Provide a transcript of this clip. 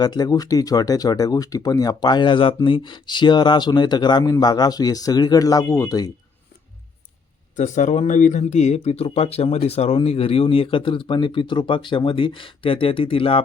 भागातल्या गोष्टी, छोट्या छोट्या गोष्टी पण या पाळल्या जात नाही. शहर असू नाही तर ग्रामीण भाग असू, हे सगळीकडे लागू होतं आहे. तर सर्वांना विनंती आहे, पितृपक्षामध्ये सर्वांनी घरी येऊन एकत्रितपणे पितृपक्षामध्ये त्या त्या तिथीला.